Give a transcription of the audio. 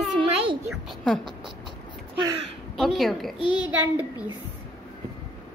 Okay. ഈ രണ്ട് piece.